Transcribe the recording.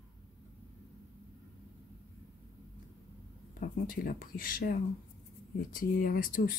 Par contre, il a pris cher. Hein. Il était resté au